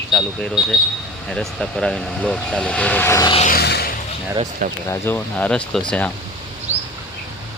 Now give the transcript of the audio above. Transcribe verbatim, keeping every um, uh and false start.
ચાલુ કર્યો છે ને રસ્તા પર આવીને બ્લોગ ચાલુ કર્યો છે. ને આ રસ્તા પર આ જુઓ ને, આ રસ્તો છે આમ.